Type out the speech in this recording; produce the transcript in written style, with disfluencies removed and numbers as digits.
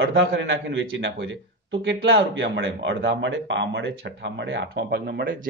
અડધા કરી નાખીને વેચી નાખવો છે, તો કેટલા રૂપિયા મળે? અડધા મળે, પા મળે, છઠ્ઠા મળે, આઠમા ભાગના મળે, જે.